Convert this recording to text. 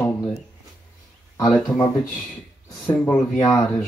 Ale to ma być symbol wiary.